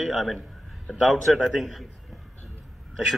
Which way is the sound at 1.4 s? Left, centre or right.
Centre.